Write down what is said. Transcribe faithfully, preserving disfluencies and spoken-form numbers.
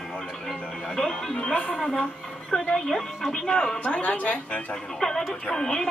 ぜひ皆様のこの良き旅の思い出に河口湖遊。